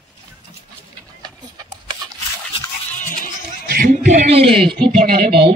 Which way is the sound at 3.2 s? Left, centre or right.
Right.